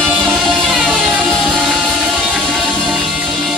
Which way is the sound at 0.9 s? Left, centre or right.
Right.